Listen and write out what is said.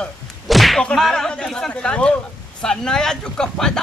मारा कैसन। नया जुग का पैदा।